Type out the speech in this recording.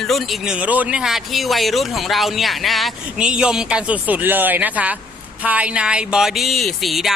รุ่นอีกหนึ่งรุ่นนะคะที่วัยรุ่นของเราเนี่ยนะคะนิยมกันสุดๆเลยนะคะ ภายใน body สีด